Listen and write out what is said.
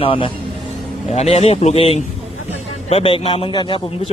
นอนนะ อันนี้ปลูกเอง ไปเบรกมาเหมือนกันครับผมผู้ชม